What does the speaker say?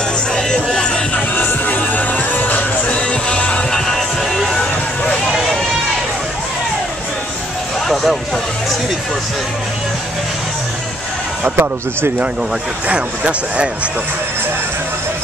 I thought that was like a city for a second. I thought it was a city. I ain't gonna like that. Damn, but that's an ass though.